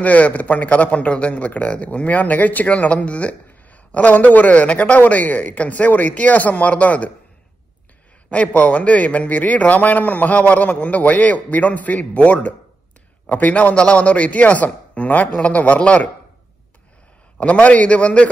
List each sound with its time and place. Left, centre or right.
0.0 s a man's voice: left
8.3 s a man's voice: left
13.6 s a man's voice: left
15.3 s a man's voice: left
17.4 s a man's voice: left